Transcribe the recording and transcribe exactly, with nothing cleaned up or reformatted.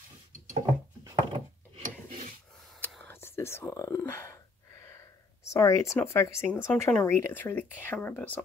What's this one? Sorry, it's not focusing. That's why I'm trying to read it through the camera, but it's not.